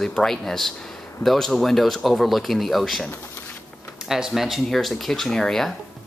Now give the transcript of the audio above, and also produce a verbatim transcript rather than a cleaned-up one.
The brightness. Those are the windows overlooking the ocean. As mentioned, here's the kitchen area.